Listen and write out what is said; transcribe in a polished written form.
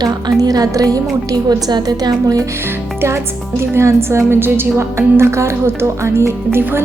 आणि रात्रही मोठी होत जाते. त्यामुळे त्याच दिव्यांचं म्हणजे जेव्हा अंधकार होतो आणि दिवं.